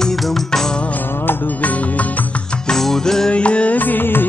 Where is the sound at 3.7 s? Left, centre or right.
Left.